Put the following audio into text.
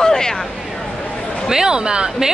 了呀？没有吧？没。